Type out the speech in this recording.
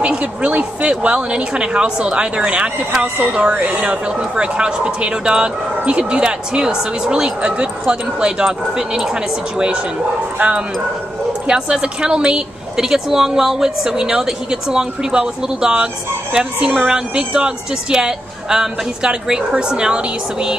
He could really fit well in any kind of household, either an active household or, you know, if you're looking for a couch potato dog, he could do that too. So he's really a good plug-and-play dog, could fit in any kind of situation. He also has a kennelmate that he gets along well with, so we know that he gets along pretty well with little dogs. We haven't seen him around big dogs just yet, but he's got a great personality, so we